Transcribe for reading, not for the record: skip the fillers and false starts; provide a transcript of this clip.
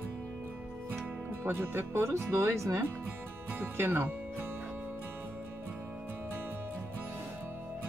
Pode até pôr os dois, né? Por que não?